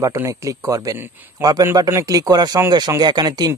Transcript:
বাটনে ক্লিক করবেন। ওপেন বাটনে ক্লিক করার সঙ্গে সঙ্গে এখানে তিন